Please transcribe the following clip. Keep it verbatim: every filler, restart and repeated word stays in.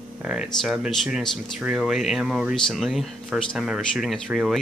Alright, so I've been shooting some three oh eight ammo recently. First time ever shooting a three oh eight.